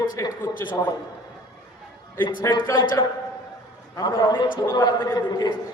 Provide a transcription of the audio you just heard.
Threat করছে সবাই। এই থ্রেট কালচার আমরা অনেক ছোটবেলা থেকে দেখে।